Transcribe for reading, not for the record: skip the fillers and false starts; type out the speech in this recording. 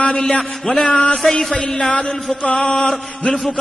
വലാ സൈഫ ഇല്ലാ ദുൽഫുഖാർ.